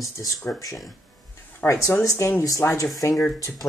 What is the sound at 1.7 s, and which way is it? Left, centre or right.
Speech, left.